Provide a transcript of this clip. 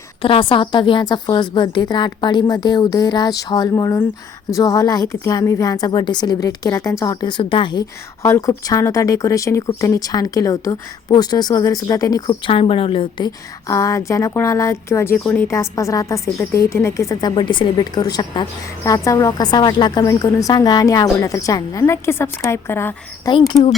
तर असा होता विहानचा फर्स्ट बर्थडे. तर आटपाडीमध्ये उदयराज हॉल म्हणून जो हॉल आहे, तिथे आम्ही विहानचा बर्थडे सेलिब्रेट केला. त्यांचं हॉटेलसुद्धा आहे. हॉल खूप छान होता. डेकोरेशनही खूप त्यांनी छान केलं होतं. पोस्टर्स वगैरे सुद्धा त्यांनी खूप छान बनवले होते. ज्यांना कोणाला किंवा जे कोणी इथे आसपास राहत असेल, तर ते इथे नक्कीच त्यांचा बर्थडे सेलिब्रेट करू शकतात. तर आजचा व्लॉग कसा वाटला कमेंट करून सांगा आणि आवडला तर चॅनलला नक्की सबस्क्राईब करा. Thank you.